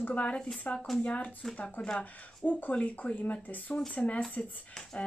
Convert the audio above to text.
Odgovarati svakom jarcu, tako da ukoliko imate sunce, mesec,